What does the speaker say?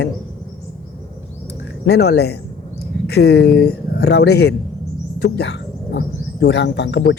แน่นอนแหละ คือเราได้เห็นทุกอย่างเนาะ อยู่ทางฝั่งกัมพูชา.